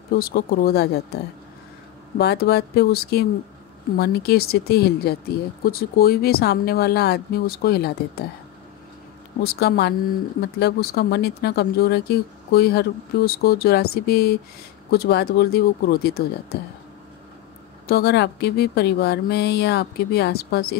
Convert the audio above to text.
पे उसको क्रोध आ जाता है, बात बात पे उसकी मन की स्थिति हिल जाती है, कुछ कोई भी सामने वाला आदमी उसको हिला देता है। उसका मन, मतलब उसका मन इतना कमज़ोर है कि कोई हर भी उसको जरा सी भी कुछ बात बोल दी वो क्रोधित हो जाता है। तो अगर आपके भी परिवार में या आपके भी आसपास।